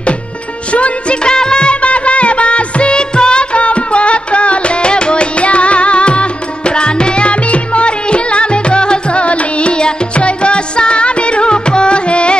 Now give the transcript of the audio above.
শুনছি কালায় বাজায় বাসি কদম্ব তলে বইয়া, প্রাণে আমি মরিলাম গো জ্বলিয়া, সৈগ স্বামী রূপ।